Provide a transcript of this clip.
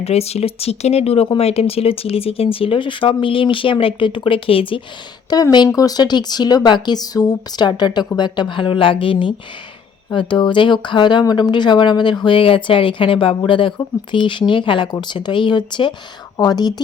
Rice ছিল, চিকেনের দুরকম আইটেম ছিল, চিলি চিকেন ছিল, সব মিলিয়ে মিশিয়ে আমরা একটু একটু করে খেয়েছি। তবে মেন কোর্সটা ঠিক ছিল, বাকি স্যুপ স্টার্টারটা খুব একটা ভালো লাগেনি। তো যাই হোক, খাওয়া দাওয়া মোটামুটি সবার আমাদের হয়ে গেছে। আর এখানে বাবুরা দেখো ফিশ নিয়ে খেলা করছে। তো এই হচ্ছে অদিতি।